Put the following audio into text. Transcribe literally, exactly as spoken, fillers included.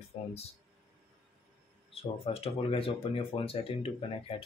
Headphones. So first of all guys, open your phone setting to connect headphones.